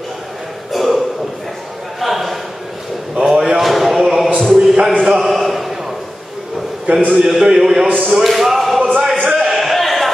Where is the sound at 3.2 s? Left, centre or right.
Centre.